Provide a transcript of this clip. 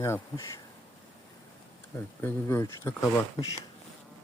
Ne yapmış? Evet, belirli ölçüde kabartmış.